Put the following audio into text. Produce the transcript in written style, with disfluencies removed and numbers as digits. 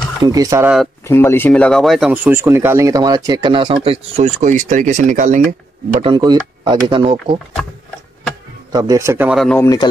क्योंकि सारा थिम्बल इसी में लगा हुआ है। तो हम स्विच को निकालेंगे तो हमारा चेक करना आसान होता है। स्विच को इस तरीके से निकाल लेंगे, बटन को, आगे का नॉब को। तो आप देख सकते हैं हमारा नॉब निकल।